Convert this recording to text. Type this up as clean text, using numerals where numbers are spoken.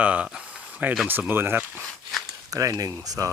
ไม่อุดมสมบูรณ์นะครับ ก็ได้ 1 2